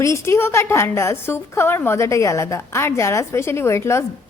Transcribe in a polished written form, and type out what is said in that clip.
বৃষ্টি হোক আর ঠান্ডা, স্যুপ খাওয়ার মজাটাই আলাদা। আর যারা specially weight loss